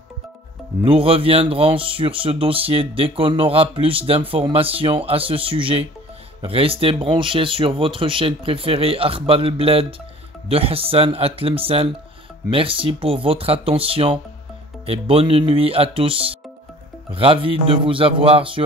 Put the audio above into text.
Nous reviendrons sur ce dossier dès qu'on aura plus d'informations à ce sujet. Restez branchés sur votre chaîne préférée Akhbar El Bled de Hassan à Tlemcen. Merci pour votre attention et bonne nuit à tous. Ravi de vous avoir sur